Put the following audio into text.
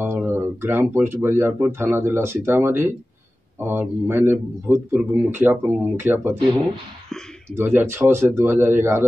और ग्राम पोस्ट बरियारपुर, थाना जिला सीतामढ़ी। और मैंने भूतपूर्व मुखिया पति हूँ। 2006 से 2011।